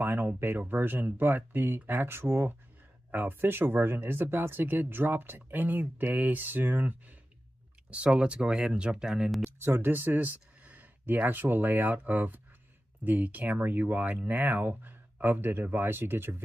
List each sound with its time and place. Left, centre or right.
0.0 s speech: right; by 9.3 s centre
9.4 s speech: right